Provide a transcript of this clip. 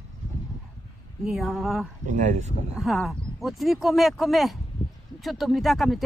いや。いないですかね。はあ、おつに米、ちょっと見たか見て。